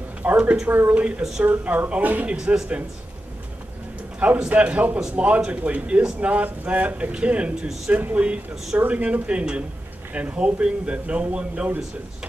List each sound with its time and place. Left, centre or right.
0.2 s a sound: right
0.8 s speech: right
2.3 s speech: centre
4.5 s speech: right
7.6 s speech: centre
8.0 s speech: right